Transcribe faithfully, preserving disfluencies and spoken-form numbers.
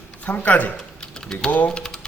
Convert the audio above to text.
삼까지. 그리고